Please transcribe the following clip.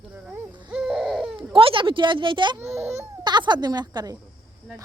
কই যাবি তুই আজ রাইতে? তাছা দিম এক করে।